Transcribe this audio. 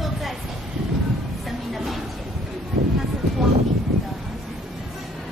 就在神明的面前，它是光明的。